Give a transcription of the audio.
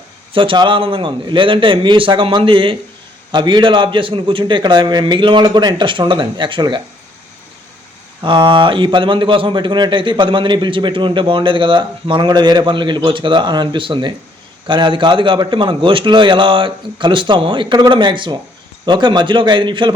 So చాలా ఆనందంగా ఉంది. లేదంటే మీ సగం మంది ఆ వీడియోలు ఆఫ్ చేసుకుని కూర్చుంటే ఇక్కడ మిగిలిన వాళ్ళకి కూడా ఇంట్రెస్ట్ ఉండదండి యాక్చువల్గా. ఈ 10 మంది కోసం పెట్టుకునేట్టయితే 10 మందిని పిలిచి పెట్టుకుంటే బాగుండేది కదా, మనం కూడా వేరే పనులకు వెళ్ళిపోవచ్చు కదా అని అనిపిస్తుంది. కానీ అది కాదు కాబట్టి మనం గోష్ఠిలో ఎలా కలుస్తామో ఇక్కడ కూడా మ్యాక్సిమం ఓకే, మధ్యలో ఒక 5 నిమిషాలు.